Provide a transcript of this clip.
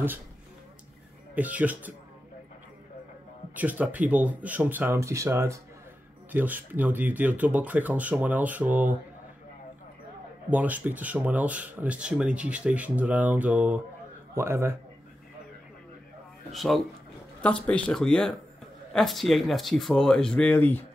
It's just that people sometimes decide they'll, you know, they'll double click on someone else or want to speak to someone else, and there's too many G stations around or whatever. So that's basically it. FT8 and FT4 is really